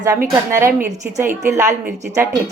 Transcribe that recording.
आज आम्ही करणार आहे मिरचीचा, इथे लाल मिरचीचा ठेचा.